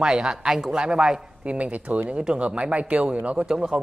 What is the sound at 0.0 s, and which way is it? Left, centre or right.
A man's voice, centre.